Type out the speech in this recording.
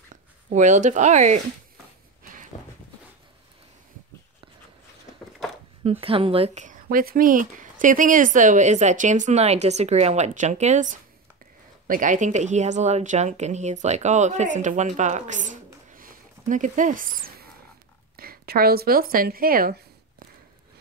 World of Art. Come look with me. See, the thing is, though, is that James and I disagree on what junk is. Like, I think that he has a lot of junk, and he's like, oh, it fits into one box. Look at this. Charles Wilson, Pale.